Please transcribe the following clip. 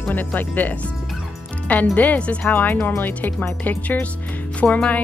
When it's like this. And this is how I normally take my pictures for my